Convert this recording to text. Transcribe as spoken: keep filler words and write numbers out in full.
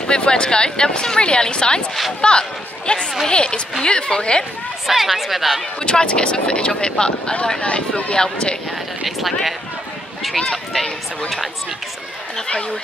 With where to go. There wasn't really any signs, but yes, we're here. It's beautiful here. Such nice weather. We'll try to get some footage of it, but I don't know if we'll be able to. Yeah, I don't, it's like a treetop thing, so we'll try and sneak some. I love how you were